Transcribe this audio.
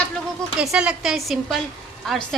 आप लोगों को कैसा लगता है सिंपल और।